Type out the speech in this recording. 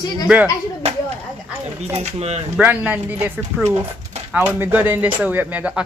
Bruh. I should be there. Brandon did it for proof. And when me go down this way, me I go.